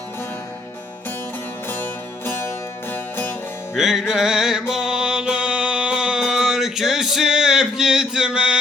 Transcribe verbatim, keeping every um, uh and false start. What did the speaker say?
Böyle mi olur küsüp gitmek?